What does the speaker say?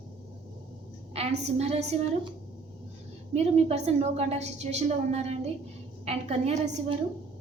And సింహరాశి వారు, మీరు మీ person no contact సిచ్యువేషన్లో ఉన్నారండి. అండ్ కన్యా రాశి వారు.